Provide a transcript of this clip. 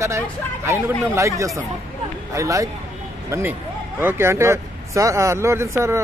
కానీ ఆయన కూడా మేము లైక్ చేస్తాం. I like Bunny. Okay, అంటే సార్ అల్లు అర్జున్ సార్.